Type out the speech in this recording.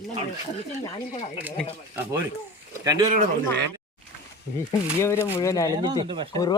ഞാനും കൂടെ. ആ, പോര്. രണ്ടുപേരും കൂടെ പറഞ്ഞു. വീയപുരം മുഴുവൻ അലഞ്ഞിട്ട്.